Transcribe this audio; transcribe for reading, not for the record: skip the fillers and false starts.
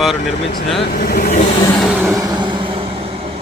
వారు నిర్మించిన.